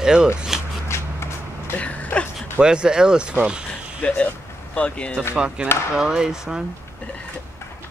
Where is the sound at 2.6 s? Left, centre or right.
Centre.